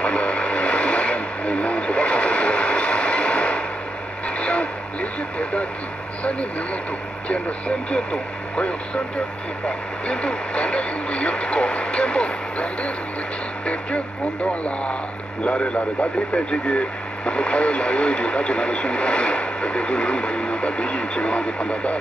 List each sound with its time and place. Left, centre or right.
0.0 s vehicle: left
4.4 s a sound: left
5.4 s radio: left
7.2 s speech: left